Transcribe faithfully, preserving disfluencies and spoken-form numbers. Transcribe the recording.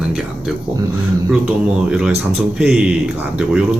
게 안 되고 음, 음. 그리고 또 뭐 여러 가지 삼성페이가 안 되고 이런.